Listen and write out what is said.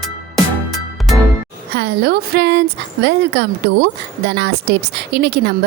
Hello friends, welcome to Dhana's tips. இன்றைக்கி நம்ம